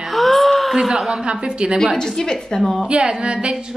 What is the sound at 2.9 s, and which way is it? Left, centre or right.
Speech, right.